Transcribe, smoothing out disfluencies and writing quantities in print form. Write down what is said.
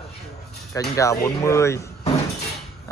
Cánh gà 40.